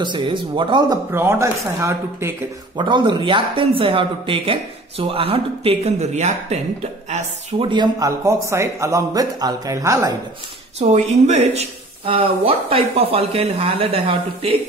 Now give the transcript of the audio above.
Is what all the products I have to take, what all the reactants I have to take it. So I have to take in the reactant as sodium alkoxide along with alkyl halide. So in which what type of alkyl halide I have to take?